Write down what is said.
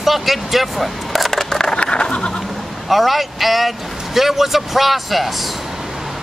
Fucking different. All right? And there was a process.